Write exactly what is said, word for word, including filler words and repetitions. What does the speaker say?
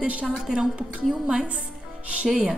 Deixar a lateral um pouquinho mais cheia.